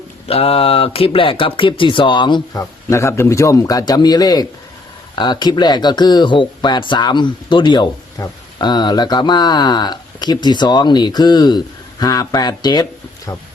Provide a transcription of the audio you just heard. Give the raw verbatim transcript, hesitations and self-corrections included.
เอ่อคลิปแรกกับคลิปที่สอง ครับ นะครับท่านผู้ชมก็จะมีเลขอ่าคลิปแรกก็คือหกแปดสามตัวเดียว ครับ อ่าแล้วก็มาคลิปที่สองนี่คือห้าแปดเจ็ด ครับ